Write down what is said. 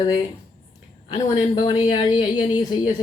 அனுமன் என்பவனை ஆழி ஐயனி செய்ய.